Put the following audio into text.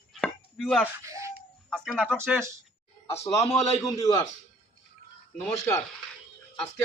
Viewers, আজকে নাটক শেষ। আসসালামু আলাইকুম ভিউয়ার্স, নমস্কার। আজকে।